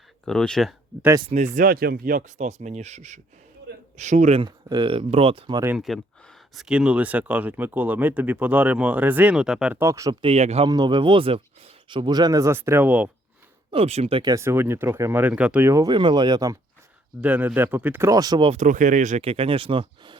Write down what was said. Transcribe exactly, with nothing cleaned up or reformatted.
Коротше, десь не з зятям, як Стас мені Ш- Ш- Шурин, е, брат Маринкин, скинулися, кажуть: "Микола, ми тобі подаримо резину тепер так, щоб ти як гамно вивозив, щоб уже не застрявав". Ну, в общем, таке сьогодні трохи Маринка то його вимила, я там де-не-де попідкрашував трохи рижики. Звісно,